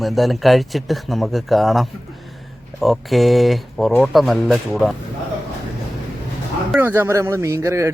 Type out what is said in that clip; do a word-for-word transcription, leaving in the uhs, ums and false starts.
എന്തായാലും കഴിച്ചിട്ട് നമുക്ക് കാണാം. ഓക്കേ, പൊറോട്ട നല്ല ചൂടാണ്. മച്ചാൻ, നമ്മൾ മീൻകറി.